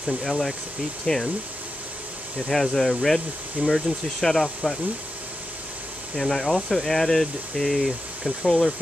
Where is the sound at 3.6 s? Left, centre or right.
Right.